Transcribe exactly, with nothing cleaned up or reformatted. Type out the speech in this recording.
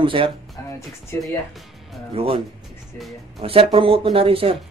Mo, sir? Ah, Chicks Chiria. Ah, Yun. Chicks Chiria. Oh, sir, promote mo na rin, sir.